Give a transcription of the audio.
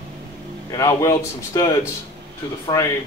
And I weld some studs to the frame.